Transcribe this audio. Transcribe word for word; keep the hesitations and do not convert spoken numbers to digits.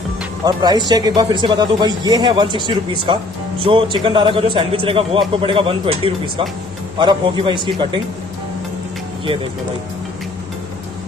और price check एक बार फिर से बता दूं भाई, ये है one sixty rupees का। जो चिकन डारा का जो सैंडविच रहेगा वो आपको पड़ेगा one twenty rupees का। और अब होगी भाई इसकी कटिंग, ये देख लो भाई।